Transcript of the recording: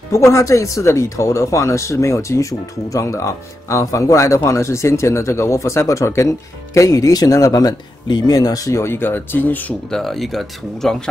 不过它这一次的里头的话呢是没有金属涂装的啊，反过来的话呢是先前的这个 War for Cybertron 跟 Game Edition 那个版本里面呢是有一个金属的一个涂装上。